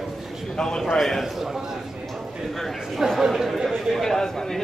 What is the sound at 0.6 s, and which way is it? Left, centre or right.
Speech, centre.